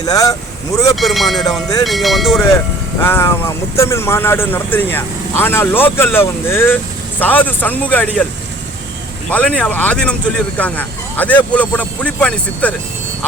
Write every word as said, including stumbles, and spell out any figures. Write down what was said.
முருகப்பெருமானிடம் வந்து நீங்கள் வந்து ஒரு முத்தமிழ் மாநாடு நடத்துறீங்க. ஆனால் லோக்கலில் வந்து சாது சண்முக அடிகள் பழனி ஆதீனம் சொல்லியிருக்காங்க. அதே போல போன புலிப்பாணி சித்தர்.